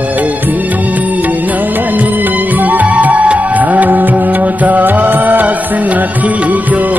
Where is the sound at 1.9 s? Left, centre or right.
Right.